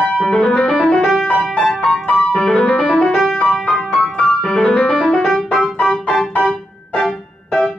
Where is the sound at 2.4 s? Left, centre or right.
Centre.